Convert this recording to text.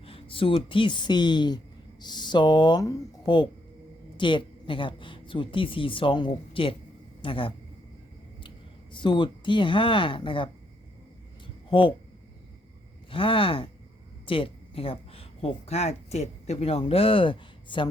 สูตรที่ 4 2 6 7 นะครับ สูตรที่ 4 2 6 7 นะครับ สูตรที่ 5 นะครับ 6 5 7 นะครับ 6 5 7เด้อพี่น้องเด้อสำ